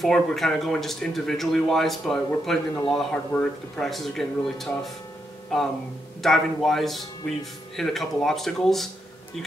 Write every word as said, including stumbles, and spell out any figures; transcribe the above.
Forward, we're kind of going just individually wise, but we're putting in a lot of hard work. The practices are getting really tough. Um, diving wise, we've hit a couple obstacles. You